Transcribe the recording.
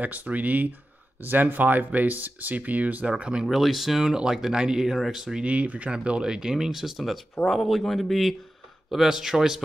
X3D, Zen 5 based CPUs that are coming really soon, like the 9800X3D. If you're trying to build a gaming system, that's probably going to be the best choice.